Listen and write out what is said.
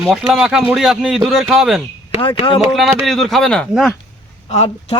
মশলা মাখা মুড়ি আপনি ইঁদুরের খাওয়াবেন? হ্যাঁ, খাওয়াবো। মশলা না দিলে ইঁদুর খাবে না? না। আর।